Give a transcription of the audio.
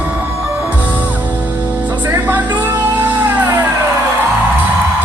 ส่งเสียงปันด้วย